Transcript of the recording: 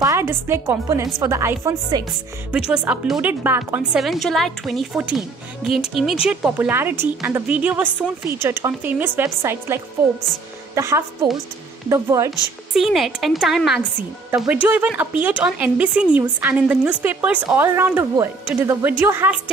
Display components for the iPhone 6, which was uploaded back on 7 July 2014, gained immediate popularity, and the video was soon featured on famous websites like Forbes, The HuffPost, The Verge, CNET and Time Magazine. The video even appeared on NBC News and in the newspapers all around the world. Today the video has